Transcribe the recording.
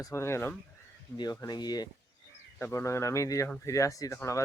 সঙ্গে গেলাম, দিয়ে ওখানে গিয়ে তারপর ওনাকে নামিয়ে দিয়ে যখন ফিরে আসছি তখন আবার।